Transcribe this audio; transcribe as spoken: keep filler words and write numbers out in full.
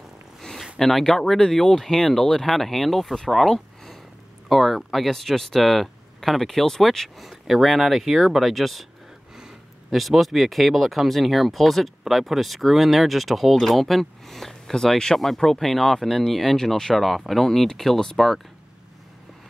And I got rid of the old handle. It had a handle for throttle, or I guess just uh, kind of a kill switch. It ran out of here, but I just, there's supposed to be a cable that comes in here and pulls it, but I put a screw in there just to hold it open, because I shut my propane off and then the engine will shut off. I don't need to kill the spark.